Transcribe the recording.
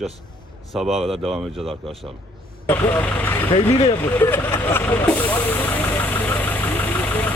Sabaha kadar devam edeceğiz arkadaşlar. Peynirle yapın.